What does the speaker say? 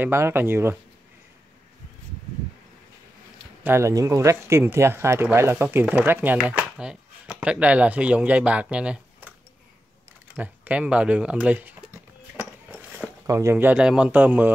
Em bán rất là nhiều rồi. Đây là những con rắc kìm theo 2,7 triệu là có kìm theo rắc nha anh em. Đấy. Rắc đây là sử dụng dây bạc nha anh em. Này, kém vào đường âm ly. Còn dòng dây đây Monster.